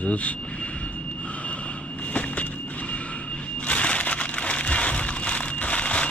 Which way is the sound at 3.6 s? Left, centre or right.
Left.